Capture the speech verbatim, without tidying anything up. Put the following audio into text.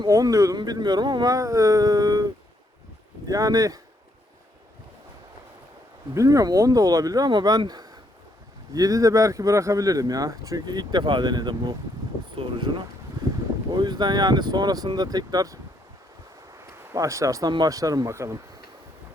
on diyordum bilmiyorum ama e, yani bilmiyorum, on da olabilir ama ben yedi de belki bırakabilirim ya. Çünkü ilk defa denedim bu su orucunu. O yüzden yani sonrasında tekrar başlarsam başlarım bakalım.